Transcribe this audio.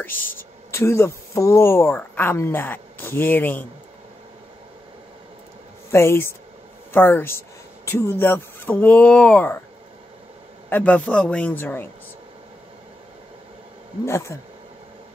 To the floor. I'm not kidding. Face first to the floor at Buffalo Wings and Rings. Nothing.